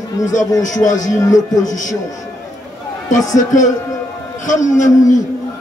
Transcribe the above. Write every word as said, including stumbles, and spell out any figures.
Nous avons choisi l'opposition parce que xam nañu ni.